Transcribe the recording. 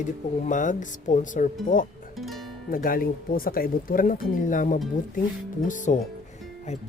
Pwede pong mag-sponsor po na galing po sa kaibuturan ng kanilang mabuting puso ay.